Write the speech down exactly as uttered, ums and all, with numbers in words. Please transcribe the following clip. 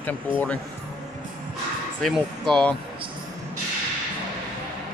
Puuri. Rimukkaa.